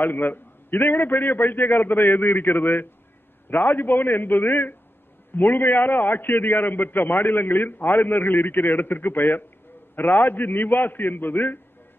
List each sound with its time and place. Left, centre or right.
0.0 s a man's voice: left